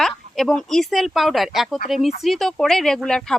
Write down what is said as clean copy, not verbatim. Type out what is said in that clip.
এবং ইসেল পাউডার একত্রে মিশ্রিত করে রেগুলার খাবার।